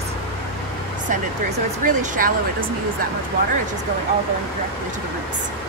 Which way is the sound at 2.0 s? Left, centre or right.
Right.